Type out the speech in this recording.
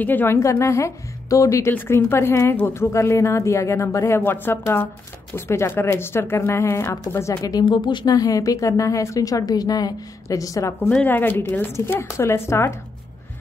ठीक है, ज्वाइन करना है तो डिटेल स्क्रीन पर है, गो थ्रू कर लेना। दिया गया नंबर है व्हाट्सअप का, उस पर जाकर रजिस्टर करना है आपको। बस जाके टीम को पूछना है, पे करना है, स्क्रीनशॉट भेजना है, रजिस्टर आपको मिल जाएगा डिटेल्स। ठीक है, so let's start.